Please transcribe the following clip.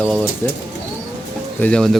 অবস্থা। তো এই যে আমাদের।